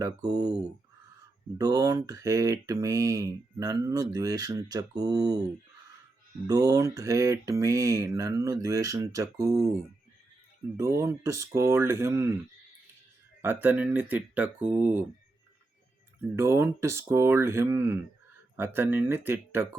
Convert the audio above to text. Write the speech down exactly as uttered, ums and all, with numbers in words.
Don't hate me. నన్ను ద్వేషించకు. Don't hate me. నన్ను ద్వేషించకు. Don't scold him. అతనిని తిట్టకు. Don't scold him. అతనిని తిట్టకు.